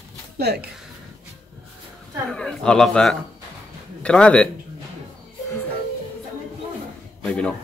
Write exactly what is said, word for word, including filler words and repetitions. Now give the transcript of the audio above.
Look. I love that. Can I have it? Maybe not.